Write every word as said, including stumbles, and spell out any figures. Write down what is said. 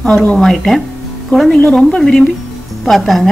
ஆர்வமாயிட்டேன். குழந்தைங்களும் ரொம்ப விரும்பி பார்த்தாங்க.